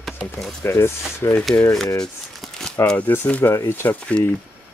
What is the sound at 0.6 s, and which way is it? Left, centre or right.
Hammer, left.